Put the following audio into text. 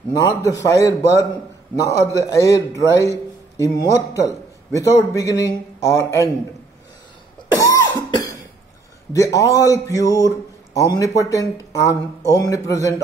Nor the fire burn, nor the air dry, immortal, without beginning or end. The all pure, omnipotent and omnipresent.